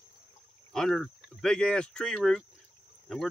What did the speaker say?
Under a big ass tree root, and we're